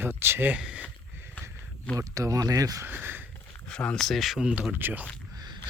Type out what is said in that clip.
হচ্ছে বর্তমানের ফ্রান্সের সৌন্দর্য।